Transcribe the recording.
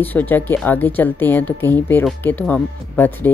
सोचा कि आगे चलते हैं तो कहीं पे रुक के तो हम बर्थडे।